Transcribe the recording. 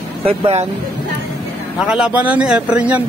Safe ba yan? Nakalaban na ni Efren yan.